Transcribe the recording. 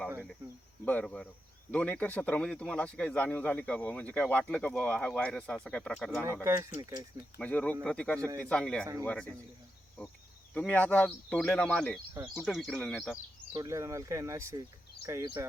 लावलेले. बरं बरं 2 एकर क्षेत्रामध्ये तुम्हाला अशी काही जाणीव झाली का बाबा, म्हणजे काय वाटलं का बाबा हा व्हायरस असा काय प्रकार जाणवला का? नाही, काहीच नाही, काहीच नाही. म्हणजे रोग प्रतिकार शक्ती नाही, चांगली आहे व्हरायटीची. चांगली, चांगली, हा. ओके. तुम्ही आता तोडलेला माल आहे, हा. कुठं विक्रीला नेता? तोडलेला माल काय नाशिक, काय इथं.